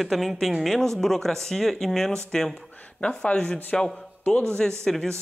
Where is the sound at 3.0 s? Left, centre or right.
Left.